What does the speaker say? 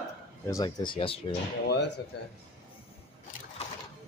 It was like this yesterday. It was? Okay.